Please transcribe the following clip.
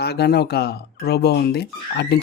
రాగానే ఒక రోబో ఉంది. అటు.